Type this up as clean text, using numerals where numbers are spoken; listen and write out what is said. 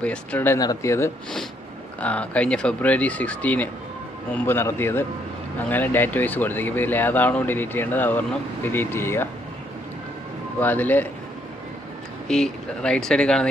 ഇപ്പോൾ യെസ്റ്റർഡേ നടത്തിയത്, കഴിഞ്ഞ ഫെബ്രുവരി 16 മുമ്പ് നടത്തിയത്, അങ്ങനെ ഡേറ്റ് വൈസ് കൊടുത്തേക്കും. ഇപ്പോൾ ഇതിൽ ഏതാണോ ഡിലീറ്റ് ചെയ്യേണ്ടത് അതൊരെണ്ണം ഡിലീറ്റ് ചെയ്യുക. അപ്പോൾ അതിൽ ഈ റൈറ്റ് സൈഡിൽ കാണുന്ന